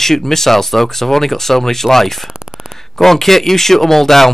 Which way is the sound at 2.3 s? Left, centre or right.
Centre.